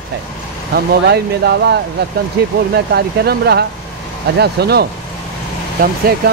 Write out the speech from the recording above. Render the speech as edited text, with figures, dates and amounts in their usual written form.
है। हम मोबाइल मिलावा, रतनसीपुर में कार्यक्रम रहा। अच्छा सुनो, कम से कम।